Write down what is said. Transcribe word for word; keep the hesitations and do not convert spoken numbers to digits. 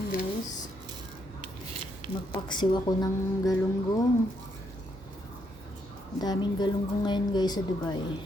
Guys, magpaksiw ako ng galunggong. Daming galunggong ngayon guys sa Dubai.